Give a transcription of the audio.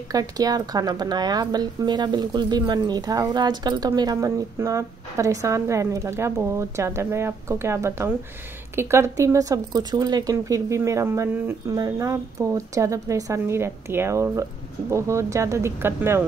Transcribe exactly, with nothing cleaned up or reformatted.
Cut किया और खाना बनाया। बल, मेरा बिल्कुल भी मन नहीं था। और आजकल तो मेरा मन इतना परेशान रहने लगा बहुत ज़्यादा, मैं आपको क्या बताऊं कि करती मैं सब कुछ हूँ, लेकिन फिर भी मेरा मन में ना बहुत ज़्यादा परेशानी रहती है और बहुत ज़्यादा दिक्कत में हूँ।